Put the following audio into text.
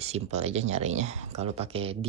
Simple aja nyarinya. Kalau pakai.